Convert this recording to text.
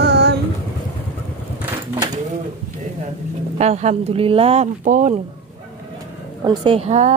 Alhamdulillah, pun. Pun sehat.